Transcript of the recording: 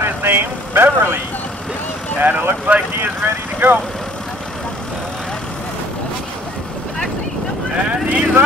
His name's Beverly, and it looks like he is ready to go. And he's